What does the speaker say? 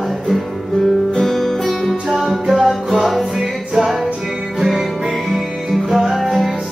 ท่ามกลางความเสียใจที่ไม่มีใคร